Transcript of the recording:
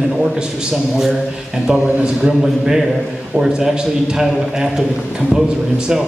An orchestra somewhere and thought of him as a Grumbling Bear, or it's actually titled after the composer himself.